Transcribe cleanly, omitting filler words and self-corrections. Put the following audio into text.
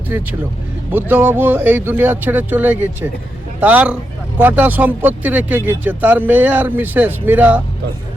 ছিল। বুদ্ধবাবু এই দুনিয়া ছেড়ে চলে গেছে, তার কটা সম্পত্তি রেখে গেছে, তার মেয়ে আর মিসেস মীরা।